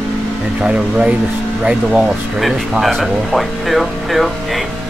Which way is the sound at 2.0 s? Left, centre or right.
Centre.